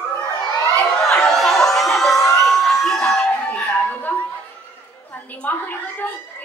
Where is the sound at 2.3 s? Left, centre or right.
Centre.